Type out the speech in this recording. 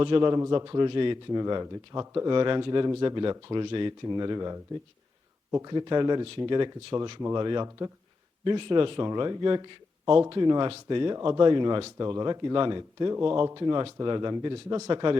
Hocalarımıza proje eğitimi verdik. Hatta öğrencilerimize bile proje eğitimleri verdik. O kriterler için gerekli çalışmaları yaptık. Bir süre sonra YÖK 6 üniversiteyi aday üniversite olarak ilan etti. O 6 üniversitelerden birisi de Sakarya.